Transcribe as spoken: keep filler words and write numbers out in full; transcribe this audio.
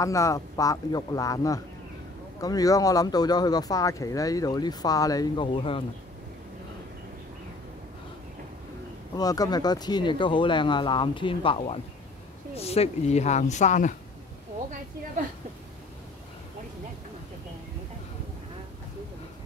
啊，白玉蘭啊！咁如果我諗到咗佢個花期咧，呢度啲花咧應該好香啊！咁啊，今日個天亦都好靚啊，藍天白雲，適宜行山啊！我梗係知啦，我以前咧打麻雀嘅，我得閒打小。